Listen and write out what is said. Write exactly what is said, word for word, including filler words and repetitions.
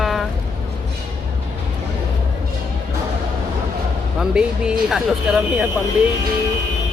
Pang baby, halos karamihan pang baby.